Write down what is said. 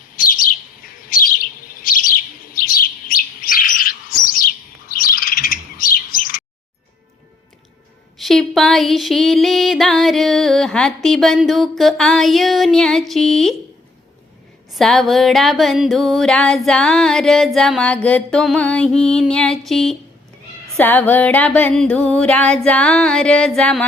शिपाई शिलेदार हाती बंदूक आयन्याची. सावळा बंधू राजा रजा मागतो महिन्याची. सावळा बंधू राजा रजा.